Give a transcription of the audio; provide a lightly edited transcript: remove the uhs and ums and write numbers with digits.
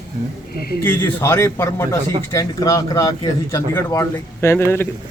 کہ جی سارے پرمٹ اسیں ایکسٹینڈ کرا کرا کے اسیں چنڈی گڑھ واڑ لئے۔ رہندے۔